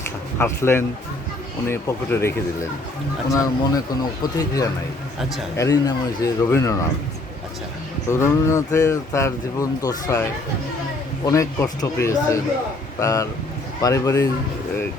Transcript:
হাসলেন, উনি পকেটে রেখে দিলেন। ওনার মনে কোনো প্রতিক্রিয়া নাই। এরই নাম হয়েছে রবীন্দ্রনাথ। তো রবীন্দ্রনাথের তার জীবন দশায় অনেক কষ্ট পেয়েছেন। তার পারিবারিক।